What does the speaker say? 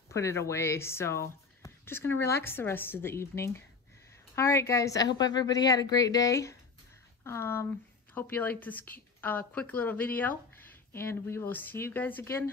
put it away. So I'm just gonna relax the rest of the evening. All right, guys, I hope everybody had a great day. Hope you liked this quick little video, and we will see you guys again.